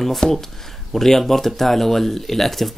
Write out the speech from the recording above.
المفروض، وال real part بتاع اللي هو ال active.